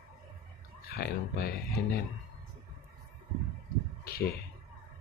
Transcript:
ไขลงไปให้แน่น โอเค